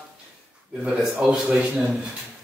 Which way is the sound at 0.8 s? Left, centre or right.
Centre.